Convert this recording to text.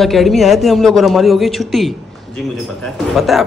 Academy आए थे हम लोग और हमारी हो गई छुट्टी। जी मुझे पता है। पता है।